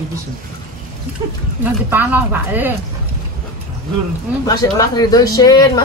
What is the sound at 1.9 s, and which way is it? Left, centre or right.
Speech, centre.